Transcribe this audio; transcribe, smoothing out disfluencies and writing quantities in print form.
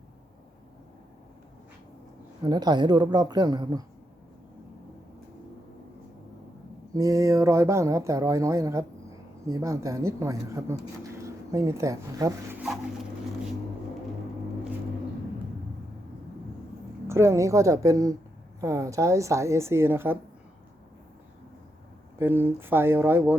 อันนี้ถ่ายให้ดูรอบๆเครื่องนะครับเนาะ มีรอยบ้างนะครับ แต่รอยน้อยนะครับ มีบ้างแต่นิดหน่อยนะครับเนาะ ไม่มีแตกนะครับ เครื่องนี้ก็จะเป็น ใช้สาย AC นะครับ เป็นไฟ100 โวลต์